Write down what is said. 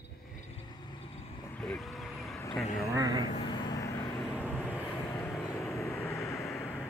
Turn you around.